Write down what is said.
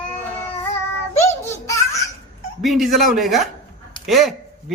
भेंडीचं लावलंय का? ए.